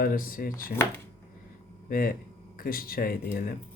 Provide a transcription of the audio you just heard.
Ağrısı için ve kış çayı diyelim.